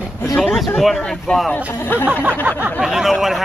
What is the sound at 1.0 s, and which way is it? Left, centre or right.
Speech, centre.